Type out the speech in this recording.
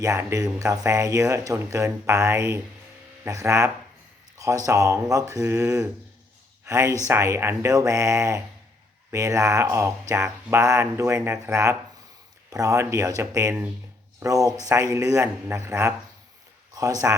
อย่าดื่มกาแฟเยอะจนเกินไป นะครับ ข้อ 2 ก็คือ ให้ใส่ underwear เวลาออกจากบ้านด้วยนะครับ เพราะเดี๋ยวจะเป็นโรคไส้เลื่อนนะครับ ข้อ